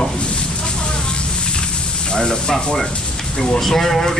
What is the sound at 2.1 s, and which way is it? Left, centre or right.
Speech, centre.